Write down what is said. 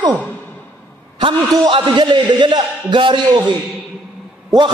Hamtuu ati jaleeyde jala gaarii oofe.